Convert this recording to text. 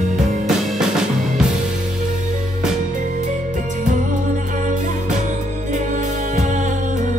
Betala alla andra.